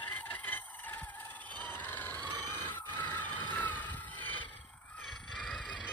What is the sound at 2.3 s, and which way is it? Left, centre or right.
Grunt, left.